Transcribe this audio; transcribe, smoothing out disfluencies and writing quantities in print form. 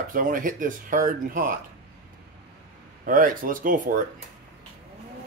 I want to hit this hard and hot. All right, so let's go for it.